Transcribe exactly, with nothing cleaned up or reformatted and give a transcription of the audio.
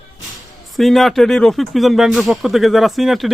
চীনা teddy Rafiq pigeon ব্র্যান্ডের পক্ষ থেকে যারা চীনা টেডি।